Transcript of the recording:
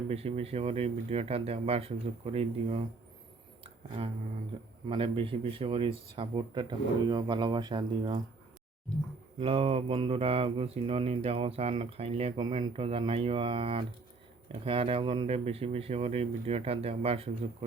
বেশি বেশি করে ভিডিওটা দেখবার সুযোগ করে দিও, আর মানে বেশি বেশি করে সাপোর্টটা করিও, ভালোবাসা দিও। হ্যালো বন্ধুরা, চিননি দেখো চান, খাইলে কমেন্টও জানাইও, আর একে আর একজনরে বেশি বেশি করে ভিডিওটা দেখবার সুযোগ।